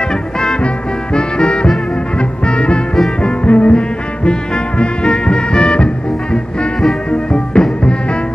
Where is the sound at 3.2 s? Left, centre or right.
Left.